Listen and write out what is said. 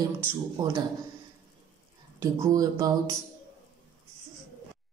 Them to order. They go about.